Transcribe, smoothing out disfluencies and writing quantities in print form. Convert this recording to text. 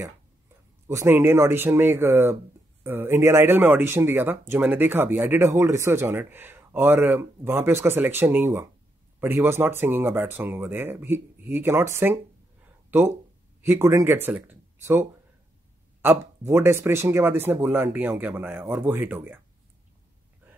उसने Indian audition में एक इंडियन आइडल में ऑडिशन दिया था, जो मैंने देखा अभी, I did a whole research on it, और वहां पे उसका सिलेक्शन नहीं हुआ, but he was not singing a bad song over there, he can not sing, तो he couldn't get selected. So अब वो डेस्परेशन के बाद इसने बोलना आंटी आऊं क्या बनाया और वो हिट हो गया।